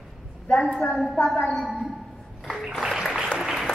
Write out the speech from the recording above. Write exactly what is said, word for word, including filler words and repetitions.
Dalton Papalili.